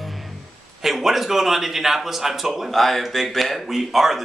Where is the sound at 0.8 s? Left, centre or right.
Centre.